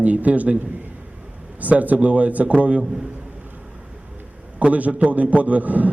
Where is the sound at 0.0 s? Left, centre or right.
Right.